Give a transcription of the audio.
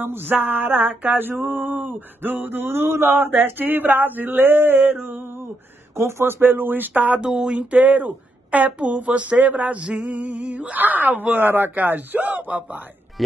Aracaju, do Nordeste brasileiro, com fãs pelo estado inteiro, é por você, Brasil. Ah, Aracaju, papai! E